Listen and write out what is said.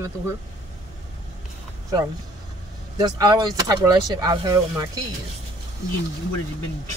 Through here. So that's always the type of relationship I've had with my kids. You would have been.